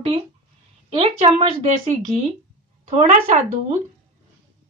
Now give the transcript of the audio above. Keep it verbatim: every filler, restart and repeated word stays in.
एक चम्मच देसी घी, थोड़ा सा दूध।